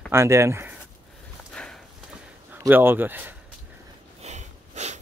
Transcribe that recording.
And then we are all good.